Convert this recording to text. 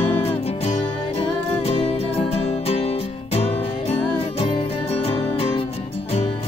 ఆరాధన.